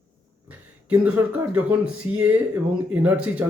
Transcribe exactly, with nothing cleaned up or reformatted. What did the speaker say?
কেন্দ্র সরকার যখন সিএ এবং এনআরসি চালু।